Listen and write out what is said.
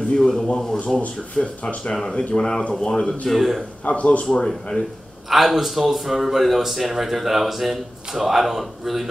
View of the one where it was almost your fifth touchdown. I think you went out at the one or the two. Yeah. How close were you? I was told from everybody that was standing right there that I was in, so I don't really know.